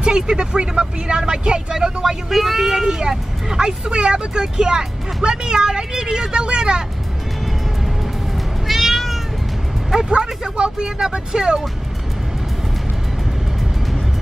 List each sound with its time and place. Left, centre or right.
0.0 s speech: right
2.2 s speech: centre; by 6.8 s right
8.6 s cat: centre
9.8 s speech: centre
10.1 s speech: right